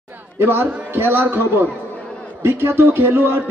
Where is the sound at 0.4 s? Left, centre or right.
Right.